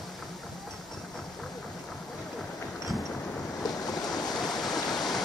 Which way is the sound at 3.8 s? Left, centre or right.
Left.